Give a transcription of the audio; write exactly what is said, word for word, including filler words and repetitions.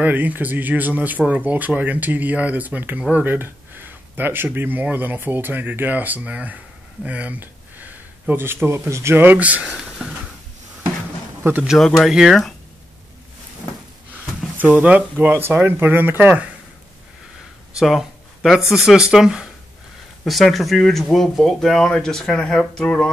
Ready, because he's using this for a Volkswagen T D I that's been converted. That should be more than a full tank of gas in there. And he'll just fill up his jugs. Put the jug right here. Fill it up, go outside and put it in the car. So that's the system. The centrifuge will bolt down. I just kind of have threw it on.